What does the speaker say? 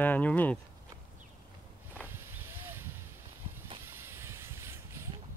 Не умеет.